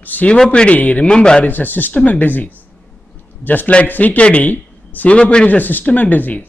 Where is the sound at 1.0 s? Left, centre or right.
Centre.